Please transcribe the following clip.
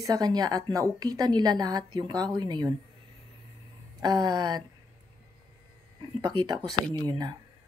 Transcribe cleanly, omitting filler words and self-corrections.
Sa kanya at naukita nila lahat yung kahoy na yun. At ipakita ko sa inyo yun na.